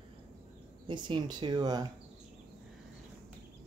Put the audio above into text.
They seem to